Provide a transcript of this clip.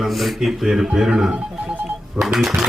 అందరికీ పేరు పేరున హృదయపూర్వక.